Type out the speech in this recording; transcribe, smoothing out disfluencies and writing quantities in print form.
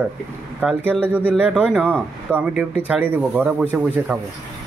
কালকে যদি লেট হয় না, তো আমি ডিউটি ছাড়িয়ে দিব, ঘরে বসে বসে খাবো।